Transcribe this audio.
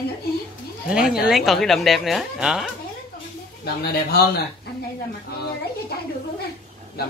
Lên còn cái đầm đẹp nữa. Đó. Đầm này đẹp hơn nè. Đầm này là mặc lấy cho trai được luôn nè. Đầm.